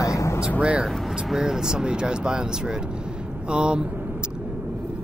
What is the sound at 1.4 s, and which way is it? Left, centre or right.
Speech, centre.